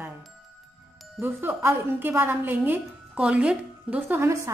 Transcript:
दोस्तों अब इनके बाद हम लेंगे कोलगेट। दोस्तों हमें।